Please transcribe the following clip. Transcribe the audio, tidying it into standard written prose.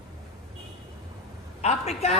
Africa.